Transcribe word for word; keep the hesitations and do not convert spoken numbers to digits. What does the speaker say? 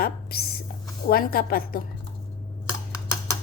Cups. One cup ato.